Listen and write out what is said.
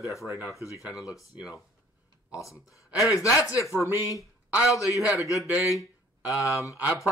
There for right now because he kind of looks, you know, awesome. Anyways, that's it for me. I hope that you had a good day. I